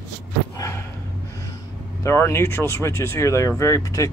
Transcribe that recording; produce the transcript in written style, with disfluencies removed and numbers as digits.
There are neutral switches here. They are very particular.